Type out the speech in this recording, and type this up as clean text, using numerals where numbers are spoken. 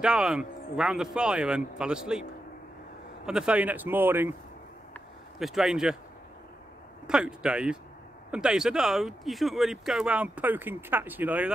Down round the fire and fell asleep. On the very next morning, the stranger poked Dave, and Dave said, "Oh, you shouldn't really go around poking cats, you know,